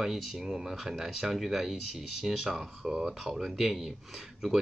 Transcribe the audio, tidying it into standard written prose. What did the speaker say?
疫情，我们很难相聚在一起欣赏和讨论电影。如果。